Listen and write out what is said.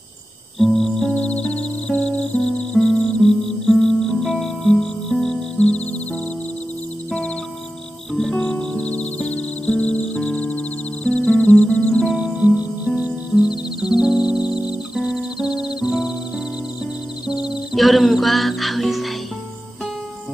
여름과 가을 사이.